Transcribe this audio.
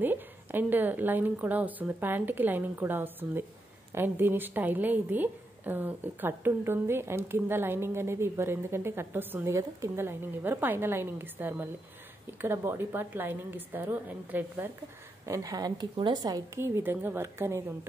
And lining కూడా వస్తుంది, ప్యాంట్కి lining కూడా వస్తుంది. అండ్ దీని స్టైలే ఇది, కట్ ఉంటుంది. అండ్ కింద లైనింగ్ అనేది ఇవ్వరు, ఎందుకంటే కట్ వస్తుంది కదా, కింద లైనింగ్ ఇవ్వరు, పైన లైనింగ్ ఇస్తారు. మళ్ళీ ఇక్కడ body part lining ఇస్తారు. And thread work and హ్యాండ్కి కూడా సైడ్కి ఈ విధంగా వర్క్ అనేది ఉంటుంది.